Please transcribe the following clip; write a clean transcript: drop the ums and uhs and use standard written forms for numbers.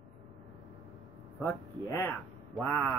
Fuck yeah. Wow.